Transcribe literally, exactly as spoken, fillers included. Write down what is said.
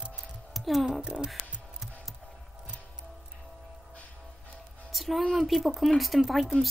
Oh gosh. It's annoying when people come and just invite themselves.